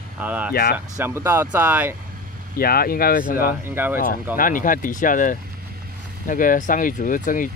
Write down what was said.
好了，想不到在芽应该会成功，应该会成功。然后你看底下的那个上一组的增益。